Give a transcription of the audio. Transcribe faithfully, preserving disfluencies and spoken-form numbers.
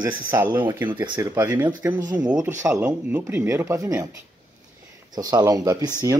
Esse salão aqui no terceiro pavimento, temos um outro salão no primeiro pavimento. Esse é o salão da piscina.